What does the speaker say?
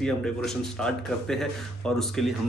हम decoration start करते हैं और उसके लिए हम।